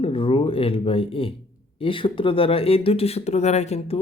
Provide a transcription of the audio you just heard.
Rho L by A. এই সূত্র দ্বারা, এই দুটি সূত্র দ্বারাই কিন্তু।